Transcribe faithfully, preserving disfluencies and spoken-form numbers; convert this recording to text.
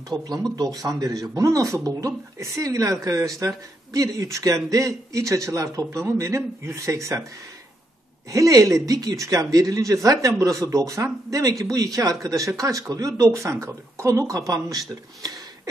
Toplamı doksan derece. Bunu nasıl buldum? E sevgili arkadaşlar, bir üçgende iç açılar toplamı benim yüz seksen. Hele hele dik üçgen verilince zaten burası doksan. Demek ki bu iki arkadaşa kaç kalıyor? doksan kalıyor. Konu kapanmıştır.